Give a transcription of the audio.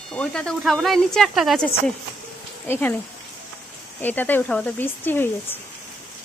ওইটাতে উঠাবো না, নিচে একটা গাছ আছে এখানে, এটাতে উঠাবো। তো বৃষ্টি হয়ে যাচ্ছে।